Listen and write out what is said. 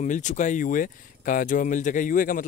मिल चुका है यूए का जो मिल जाएगा, यूए का मतलब।